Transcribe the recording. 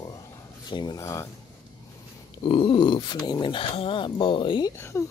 Flaming hot. Ooh, flaming hot, boy.